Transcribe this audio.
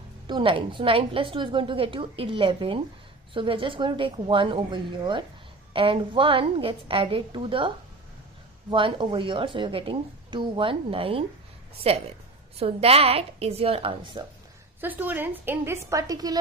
to 9. So 9 plus 2 is going to get you 11. So we are just going to take 1 over here, and 1 gets added to the 1 over here. So you're getting 2197. So that is your answer. So students, in this particular